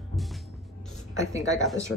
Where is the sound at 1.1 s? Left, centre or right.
Centre.